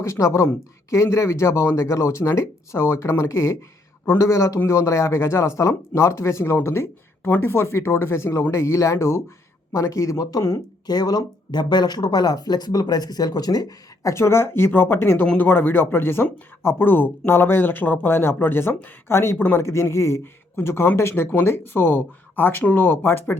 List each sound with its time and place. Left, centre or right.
0.0 s speech: left
7.3 s speech: left
7.5 s speech: left
11.0 s speech: left
14.1 s speech: left
19.6 s speech: left
20.6 s speech: left